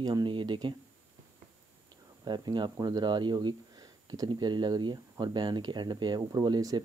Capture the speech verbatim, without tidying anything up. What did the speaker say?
हमने ये देखें पाइपिंग आपको नज़र आ रही होगी कितनी प्यारी लग रही है, और बैंड के एंड पे है। ऊपर वाले हिस्से।